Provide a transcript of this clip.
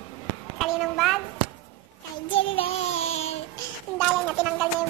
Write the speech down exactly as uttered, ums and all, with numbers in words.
Kaninong bag? Kay Jerry Bell. Ang daya niya, tinanggal niya yung